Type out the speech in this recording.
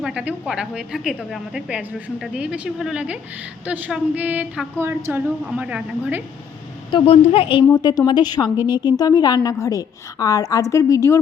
বাটাতেও করা হয়ে থাকে, তবে আমাদের পেঁয়াজ রসুনটা দিয়েই বেশি ভালো লাগে। তো সঙ্গে থাকো আর চলো আমার রান্নাঘরে। তো বন্ধুরা, এই মুহূর্তে তোমাদের সঙ্গে নিয়ে কিন্তু আমি রান্নাঘরে। আর আজকের ভিডিওর